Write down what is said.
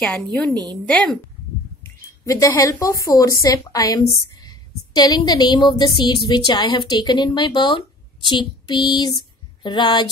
Can you name them? With the help of forcep, I am telling the name of the seeds which I have taken in my bowl. Chickpeas,